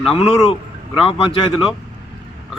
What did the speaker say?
నమునూరు గ్రామ పంచాయతీలో.